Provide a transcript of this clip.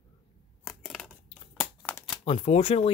Unfortunately,